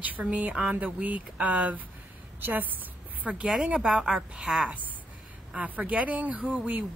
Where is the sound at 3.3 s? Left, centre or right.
Centre.